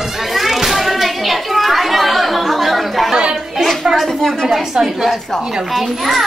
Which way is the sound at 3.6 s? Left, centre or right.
Centre.